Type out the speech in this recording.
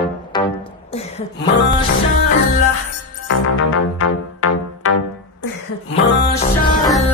माशाअल्लाह, माशाअल्लाह।